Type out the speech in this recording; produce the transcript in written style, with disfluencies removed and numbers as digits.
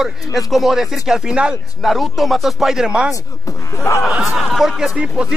Es como decir que al final Naruto mató a Spider-Man. Porque es imposible.